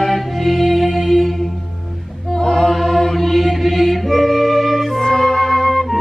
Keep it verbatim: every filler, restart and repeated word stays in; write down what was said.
A nikdy více.